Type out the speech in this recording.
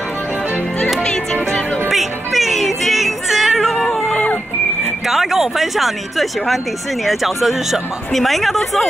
这是必经之路。必经之路。赶快跟我分享你最喜欢迪士尼的角色是什么？你们应该都知道。